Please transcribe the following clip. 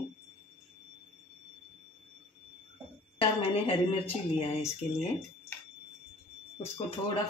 4 मैंने हरी मिर्ची लिया है इसके लिए, उसको थोड़ा।